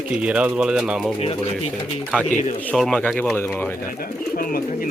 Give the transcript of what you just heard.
কি গেরাজ বলে যে নামও বলে গেছে, খাকি শর্মা কাকে বলে যে মনে হয় এটা। শর্মা খাকি।